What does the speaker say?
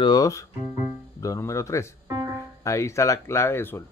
2, Do número 3. Ahí está la clave de sol.